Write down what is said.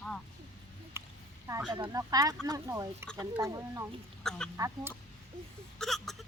Cov no qab noj dua, cov tais no no qab thiab.